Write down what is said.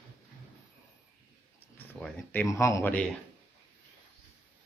สวยเต็มห้องพอดี